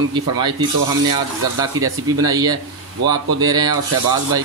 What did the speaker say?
उनकी फरमाइश थी तो हमने आज जर्दा की रेसिपी बनाई है, वो आपको दे रहे हैं। और शहबाज भाई।